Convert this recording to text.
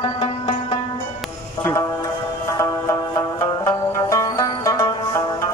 Two.